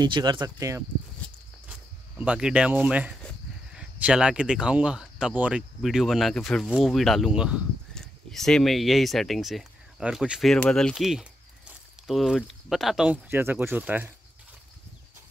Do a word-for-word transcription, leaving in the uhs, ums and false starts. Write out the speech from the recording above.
नीचे कर सकते हैं आप। बाकी डेमो मैं चला के दिखाऊंगा तब और एक वीडियो बना के फिर वो भी डालूंगा सेम यही सेटिंग से। अगर कुछ फेरबदल की तो बताता हूँ जैसा कुछ होता है।